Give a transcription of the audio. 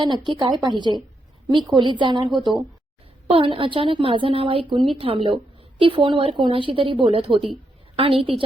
नक्की काय पाहिजे? मी खोलीत जाणार होतो, पण अचानक माझं नाव ऐकून मी थांबलो. ती फोनवर कोणाशी तरी बोलत होती आणि तिच्या.